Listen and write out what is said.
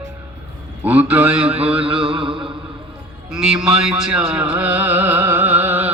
উদয় হলো নিমাই চাঁদ।